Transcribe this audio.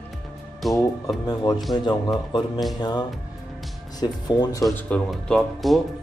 तो अब मैं वॉच में जाऊंगा और मैं यहाँ से फ़ोन सर्च करूँगा। तो आपको